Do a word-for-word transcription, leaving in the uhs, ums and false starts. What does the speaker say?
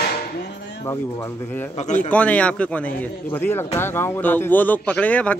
बाकी वो बाद में देखा जाए। ये कौन है आपके, कौन है ये? ये भतीजा लगता है गाँव। तो वो लोग पकड़े गए, भाग।